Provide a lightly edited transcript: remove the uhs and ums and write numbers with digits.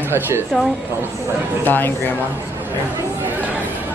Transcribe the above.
Touch it. Don't. Dying grandma.